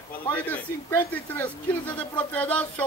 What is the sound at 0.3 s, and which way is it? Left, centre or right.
Speech, centre.